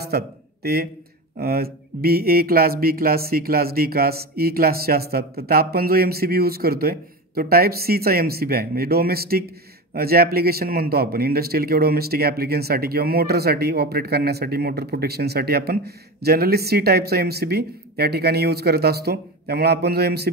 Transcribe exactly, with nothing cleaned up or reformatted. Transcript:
असतात ते B A class, B class, C class, D class, E क्लासचे असतात. तर आपण जो M C B use करतो आहे तो टाईप सीचा M C B आहे. म्हणजे डोमेस्टिक जे ॲप्लिकेशन म्हणतो आपण, इंडस्ट्रियल किंवा डोमेस्टिक ॲप्लिकेशनसाठी किंवा मोटरसाठी ऑपरेट करण्यासाठी, मोटर प्रोटेक्शनसाठी आपण generally C टाईपचा M C B या ठिकाणी यूज करत असतो. त्यामुळे आपण जो एम सी.